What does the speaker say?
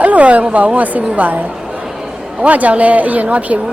အဲ့လိုတော့မဟုတ်ပါဘူး။ကစိတ်ကူးပါတယ်။အဝကြောင့်လည်းအရင်တော့ဖြေဘူး။